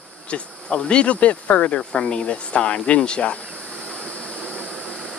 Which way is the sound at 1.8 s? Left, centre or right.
Left.